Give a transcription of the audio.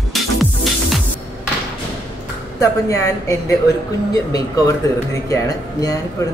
അപ്പം ഞാൻ എന്റെ ഒരു കുഞ്ഞ് മേക്ക് ഓവർ തീർന്നിരിക്കുകയാണ്. ഞാനിപ്പോൾ.